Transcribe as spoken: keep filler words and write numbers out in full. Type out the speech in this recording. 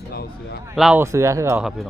เราเสือ เล่าเสือคือเราครับพี่น้อง.